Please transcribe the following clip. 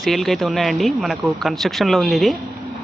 సేల్కి అయితే ఉన్నాయండి. మనకు కన్స్ట్రక్షన్లో ఉంది ఇది.